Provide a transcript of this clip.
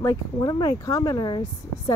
Like, one of my commenters said